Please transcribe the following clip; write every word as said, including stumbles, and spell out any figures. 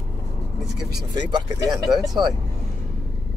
I need to give you some feedback at the end, don't I?